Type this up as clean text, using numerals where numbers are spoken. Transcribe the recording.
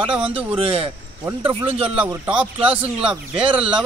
படம் வந்து ஒரு ஒண்டர்ஃபுல்லுன்னு சொல்லலாம், ஒரு டாப் கிளாஸுங்களா, வேற லெவல்.